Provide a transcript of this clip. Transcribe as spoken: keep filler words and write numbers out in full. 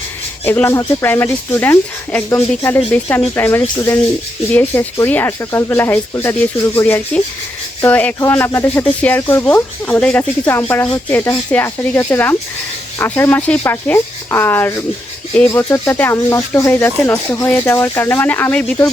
এগুলো হচ্ছে primary student. একদম বিকালের বেশটা আমি প্রাইমারি স্টুডেন্ট দিয়ে শেষ করি, আর সকালবেলা হাই স্কুলটা দিয়ে শুরু করি আর কি। তো এখন আপনাদের সাথে শেয়ার করব, আমাদের কাছে কিছু আম পাড়া হচ্ছে। এটা হচ্ছে আষাঢ়ি গাছের আম, আষাঢ় মাসেই পাকে। আর এই বছরটাতে আম নষ্ট হয়ে যাচ্ছে, নষ্ট হয়ে যাওয়ার কারণে মানে আমের ভিতর।